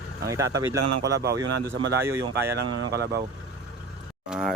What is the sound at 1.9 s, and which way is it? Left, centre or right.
Speech, centre.